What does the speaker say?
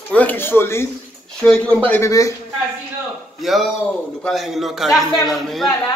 On ekip solid. Cheri, ki mwen pale bebe? Casino. Yo, nou pral hang nan casino la, man.